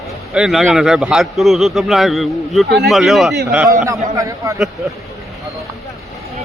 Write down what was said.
એ નાગાના સાહેબ, હાથ કરું છું તમને યુટ્યુબમાં લેવા.